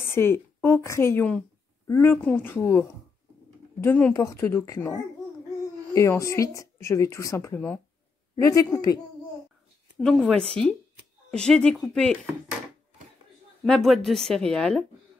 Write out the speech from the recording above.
C'est au crayon le contour de mon porte-document et ensuite je vais tout simplement le découper. Donc voici, j'ai découpé ma boîte de céréales.